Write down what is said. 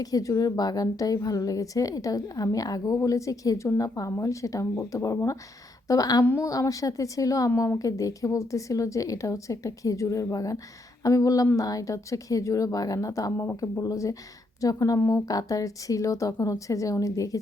খেজুরের বাগানটাই ভালো লেগেছে। এটা আমি আগেও বলেছি, খেজুর না পাম অয়েল সেটা আমি বলতে পারবো না। তবে আম্মু আমার সাথে ছিল, আম্মু আমাকে দেখে বলতেছিল যে এটা হচ্ছে একটা খেজুরের বাগান। আমি বললাম না, এটা হচ্ছে খেজুরের বাগান না। তো আম্মু আমাকে বললো যে যখন আম্মু কাতারে ছিল তখন হচ্ছে যে উনি দেখেছে।